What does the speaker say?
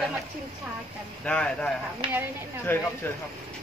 มาชิมชากัน ได้ได้ครับ มีอะไรแนะนำ เชิญครับเชิญครับ.